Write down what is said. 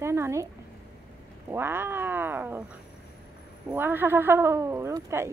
Stand on it. Wow. Wow, look at.